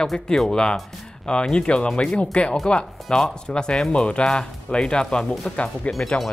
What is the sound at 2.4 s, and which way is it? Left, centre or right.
Speech, left.